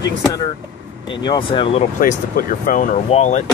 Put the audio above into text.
Center, and you also have a little place to put your phone or wallet.